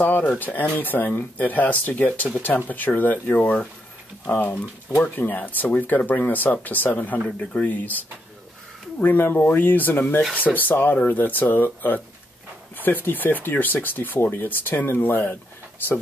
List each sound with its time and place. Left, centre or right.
0.3 s speech: left